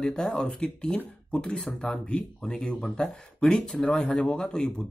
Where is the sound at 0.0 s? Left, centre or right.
Left.